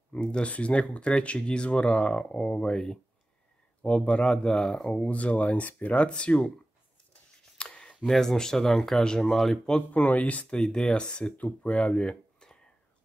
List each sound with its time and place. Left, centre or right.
0.1 s speech: centre
4.9 s speech: left
5.9 s speech: left
7.5 s a sound: centre
8.1 s speech: centre
9.8 s speech: left
10.5 s speech: centre; by 12.2 s left